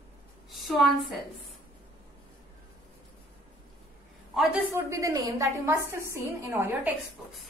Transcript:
Schwann cells. Or this would be the name that you must have seen in all your textbooks.